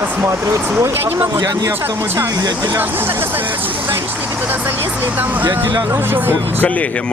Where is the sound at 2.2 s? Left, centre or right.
Right.